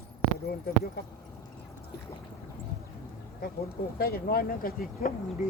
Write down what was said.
มาโดนเติมเยอะครับ ถ้าฝนตกได้อย่างน้อยนึงก็สิชุ่มดี